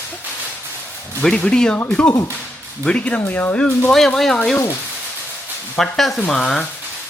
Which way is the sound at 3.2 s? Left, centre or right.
Left.